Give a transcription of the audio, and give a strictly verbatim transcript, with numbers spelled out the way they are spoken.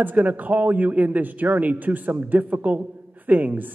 God's gonna call you in this journey to some difficult things.